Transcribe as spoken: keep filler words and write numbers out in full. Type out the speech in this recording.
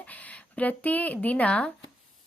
ಪ್ರತಿ ದಿನ.